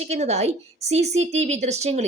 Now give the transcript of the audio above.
പ്രവേശിക്കുന്നതായി CCTV ദൃശ്യങ്ങളിൽ.